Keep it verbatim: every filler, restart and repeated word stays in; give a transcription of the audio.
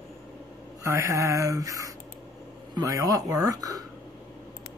I have my artwork.